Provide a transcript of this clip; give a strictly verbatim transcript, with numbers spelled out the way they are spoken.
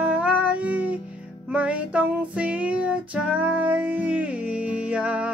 ไม่ต้องเสียใจ อย่า